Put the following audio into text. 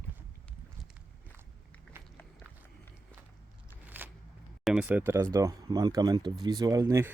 Idziemy sobie teraz do mankamentów wizualnych.